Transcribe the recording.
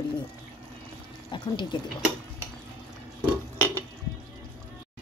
এখন ঢেকে দেব।